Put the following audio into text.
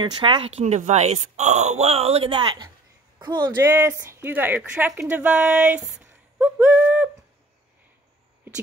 Your tracking device. Oh, whoa, look at that. Cool, Jess. You got your tracking device. Whoop, whoop. Did you